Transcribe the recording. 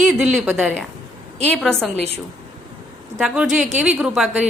દિલ્હી પધાર્યા, એ પ્રસંગ લઈશું. ઠાકોરજીએ કેવી કૃપા કરી.